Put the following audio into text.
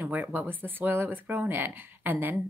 What was the soil it was grown in? And then